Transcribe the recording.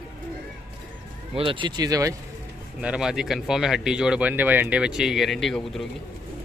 बहुत अच्छी चीज़ है भाई, नर मादी कंफर्म है, हड्डी जोड़ बंद है भाई, अंडे बच्चे की गारंटी कबूतरों की।